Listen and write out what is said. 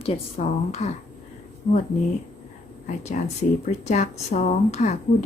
72 ค่ะ งวดนี้ อาจารย์ศรีประจักษ์2ค่ะคู่